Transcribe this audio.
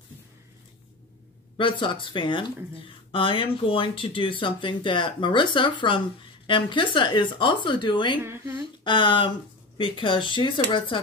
Red Sox fan, I am going to do something that Marissa from Emkissa is also doing, because she's a Red Sox